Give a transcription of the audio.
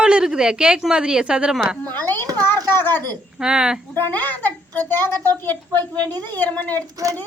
இருக்குதே கேக் மாதிரியே சதுரமா. மழைன்னு வாரக்காகாது. உடனே அந்த தேங்காய் தொட்டி எடுத்து போய்க்க வேண்டியது, ஈரமண்ணை எடுத்துக்க வேண்டியது.